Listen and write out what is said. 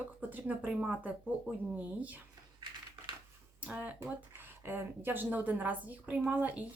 Потрібно приймати по одній. От. Я вже не один раз їх приймала і